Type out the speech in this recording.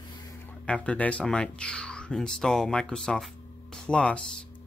After this, I might install Microsoft Plus.